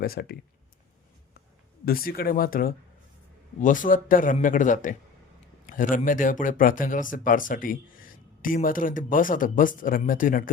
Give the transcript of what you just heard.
साठी. दुसरीकडे मात्र वसुआत्या रम्याकडे जाते. रम्या देवापुढे प्रार्थना करत असते पार्थसाठी. ती मात्र म्हणते, बस आता बस रम्या, तुझी नाटकं.